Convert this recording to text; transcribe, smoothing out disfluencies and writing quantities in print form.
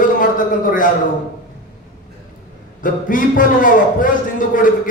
ವಿರೋಧ ಮಾಡ್ತಕ್ಕಂಥವ್ರು ಯಾರು? The people who have opposed Hindu codification.